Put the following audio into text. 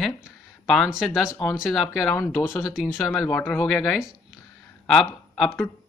हैं। 5 से 10 ऑनसेज आपके अराउंड 200 से 300 ml water हो गया गाइस। आप अप टू